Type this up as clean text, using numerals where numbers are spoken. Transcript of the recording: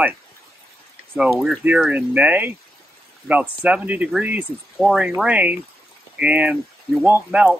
So we're here in May, about 70 degrees, it's pouring rain, and you won't melt.